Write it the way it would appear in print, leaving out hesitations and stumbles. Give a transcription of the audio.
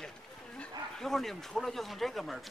一会儿你们出来就从这个门。